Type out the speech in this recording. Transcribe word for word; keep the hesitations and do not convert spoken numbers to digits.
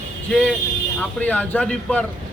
જે આપણી આઝાદી પર.